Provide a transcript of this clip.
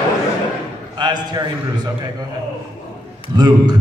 As Terry and Bruce. Okay, go ahead. Luke.